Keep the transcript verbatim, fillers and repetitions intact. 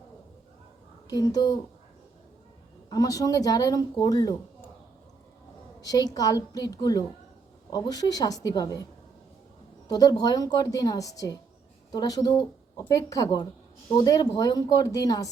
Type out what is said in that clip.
কিন্তু আমার সঙ্গে যারা এরম করলো, সেই কালপ্রিটগুলো অবশ্যই শাস্তি পাবে। তোদের ভয়ঙ্কর দিন আসছে, তোরা শুধু অপেক্ষা কর, তোদের ভয়ঙ্কর দিন আসছে।